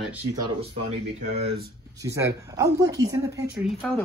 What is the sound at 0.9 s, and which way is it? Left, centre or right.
Speech, right.